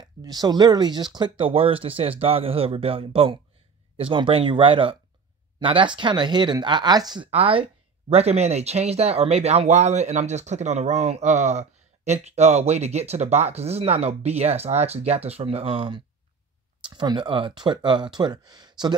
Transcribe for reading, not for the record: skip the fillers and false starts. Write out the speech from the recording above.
So literally just click the words that says Dogginhood Rebellion. Boom. It's going to bring you right up. Now that's kind of hidden. I recommend they change that, or maybe I'm wilding and I'm just clicking on the wrong way to get to the bot, because this is not no BS. I actually got this from the Twitter. So